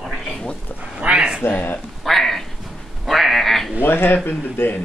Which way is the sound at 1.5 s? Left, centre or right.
Left.